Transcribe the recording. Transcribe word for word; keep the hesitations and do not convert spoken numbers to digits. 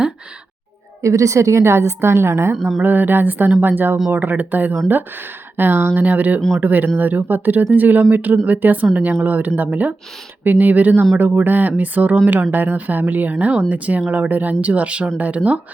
ഇവർ ശരിക്കും രാജസ്ഥാനിലാണ്. നമ്മൾ രാജസ്ഥാനും പഞ്ചാബും ബോർഡർ അടുത്തായതുകൊണ്ട് അങ്ങനെ അവർ ഇങ്ങോട്ട് വരുന്നത്. ഒരു പത്തിരുപത്തഞ്ച് കിലോമീറ്റർ വ്യത്യാസമുണ്ട് ഞങ്ങളും അവരും തമ്മിൽ. പിന്നെ ഇവർ നമ്മുടെ കൂടെ മിസോറമിലുണ്ടായിരുന്ന ഫാമിലിയാണ്. ഒന്നിച്ച് ഞങ്ങളവിടെ ഒരു അഞ്ച് വർഷം ഉണ്ടായിരുന്നു.